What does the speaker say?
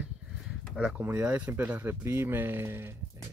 A las comunidades siempre las reprime.